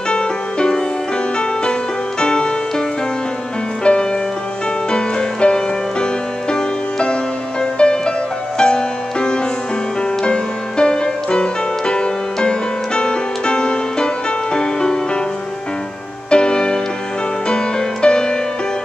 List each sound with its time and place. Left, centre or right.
0.1 s music: left
3.8 s music: left
16.3 s music: left